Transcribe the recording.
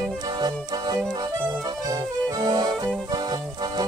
(no speech)